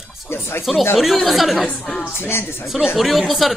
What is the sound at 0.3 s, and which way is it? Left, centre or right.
Speech, left.